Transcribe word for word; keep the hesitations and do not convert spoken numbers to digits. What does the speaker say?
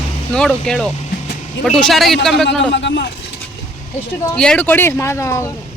ನೋಡು, ಕೇಳು, ಬಟ್ ಹುಷಾರಾಗಿ ಇಟ್ಕೊಬೇಕು ನೋಡು. ಎರಡು ಕೊಡಿ. ಮಾ.